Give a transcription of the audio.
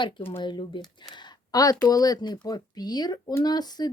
Харків, мої любі. А туалетний папір у нас.